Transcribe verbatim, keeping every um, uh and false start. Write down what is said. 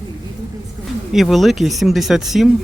І великий сімдесят сім.